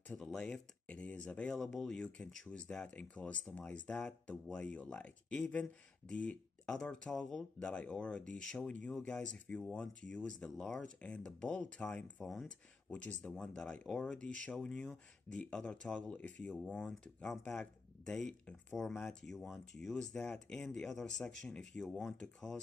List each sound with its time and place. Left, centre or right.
0.2 s speech: centre
1.6 s speech: centre
8.6 s speech: centre